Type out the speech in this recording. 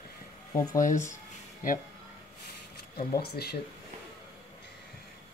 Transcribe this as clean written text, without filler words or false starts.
Four players. Yep. Unbox this shit.